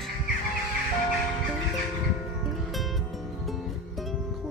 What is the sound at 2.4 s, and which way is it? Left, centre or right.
Music, centre.